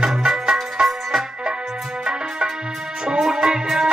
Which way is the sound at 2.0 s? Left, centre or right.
Right.